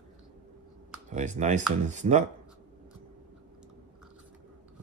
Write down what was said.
So it's nice and snug.